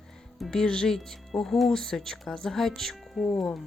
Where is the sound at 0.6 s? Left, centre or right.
Centre.